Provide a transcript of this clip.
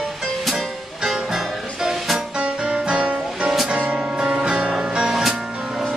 And it's like.